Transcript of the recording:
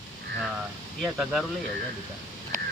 હા, એ તગારું લઈ આવજે દીકા.